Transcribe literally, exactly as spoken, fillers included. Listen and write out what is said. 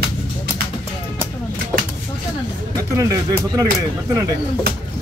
மெத்த நண்டு, இது சொத்த நண்டு கிடையாது, மெத்த நண்டு.